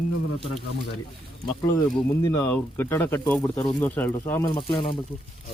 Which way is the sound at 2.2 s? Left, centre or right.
Centre.